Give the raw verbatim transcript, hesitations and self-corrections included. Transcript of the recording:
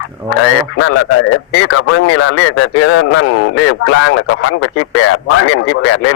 โอ้ ไอ้นั่นแหละไอ้ที่กับเบิ้งนี่ละเลขแต่ที่นั่นเลขกลางน่ะก็ฟันไปที่แปดเน้นที่แปดเลย